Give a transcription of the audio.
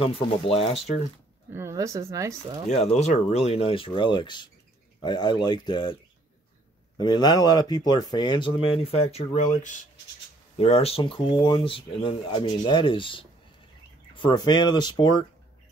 Come from a blaster. Oh, this is nice, though. Yeah, those are really nice relics. I like that. I mean, not a lot of people are fans of the manufactured relics. There are some cool ones. And then, I mean, that is, for a fan of the sport,